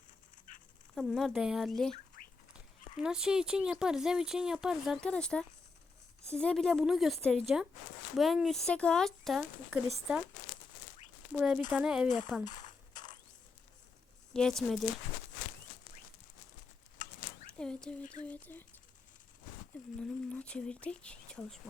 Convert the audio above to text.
Ha, bunlar değerli. Bunlar şey için yaparız. Ev için yaparız arkadaşlar. Size bile bunu göstereceğim. Bu en yüksek ağaç da kristal. Buraya bir tane ev yapalım. Yetmedi. Evet. Bunları buna çevirdik. Çalışma.